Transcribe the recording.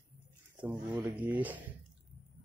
Tunggu lagi.